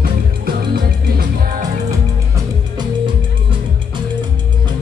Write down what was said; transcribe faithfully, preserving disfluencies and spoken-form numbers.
Don't let me down.